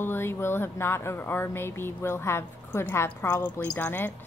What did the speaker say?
Will have not, or maybe will have, could have probably done it.